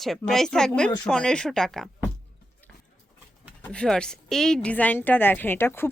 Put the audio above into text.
Price থাকবে 1500 টাকা। Viewers, এই ডিজাইনটা দেখেন, এটা খুব।